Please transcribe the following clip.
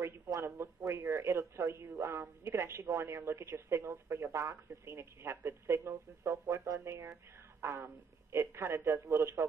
Where you want to look where it'll tell you, you can actually go in there and look at your signals for your box and seeing if you have good signals and so forth on there. It kind of does a little.